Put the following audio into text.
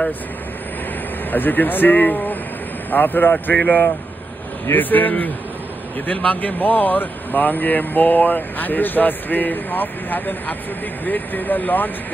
As you can see, after our trailer, Ye Dil Maange More. Maange More, And we're just taking off. We had an absolutely great trailer launch.